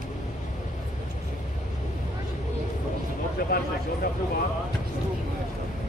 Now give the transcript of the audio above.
Dobrze, Bartek, dobra próba.